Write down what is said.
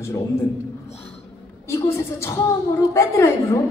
사실 없는. 이곳에서 처음으로 밴드 라이브로?